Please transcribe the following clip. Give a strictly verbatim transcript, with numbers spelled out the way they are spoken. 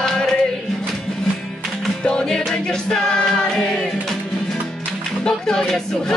To nie będziesz stary, bo kto je słucha.